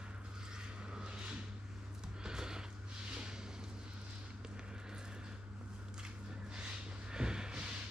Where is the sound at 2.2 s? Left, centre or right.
Centre.